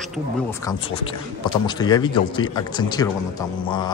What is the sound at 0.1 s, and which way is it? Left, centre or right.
Speech, centre.